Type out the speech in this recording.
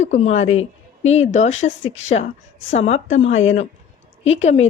కుమారి, నీ దోష శిక్ష సమాప్తమాయెను. ఇక మీ.